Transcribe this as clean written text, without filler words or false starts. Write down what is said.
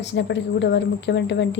వచ్చినప్పటికీ కూడా వారు ముఖ్యమైనటువంటి.